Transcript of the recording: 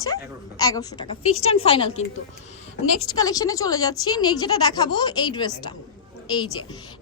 1100 টাকা fixed and final কিন্তু। Next কালেকশনে চলে যাচ্ছি। নেক্সট যেটা দেখাবো এই ড্রেসটা, এই যে।